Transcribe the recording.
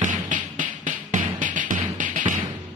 (no speech)